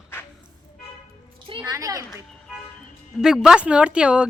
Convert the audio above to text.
Big boss ನೋಡ್ತೀಯ ಹೋಗಿ.